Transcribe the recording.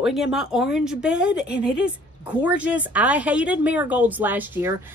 In my orange bed, and it is gorgeous. I hated marigolds last year.